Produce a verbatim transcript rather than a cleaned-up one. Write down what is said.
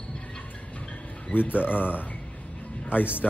With the uh, iced out.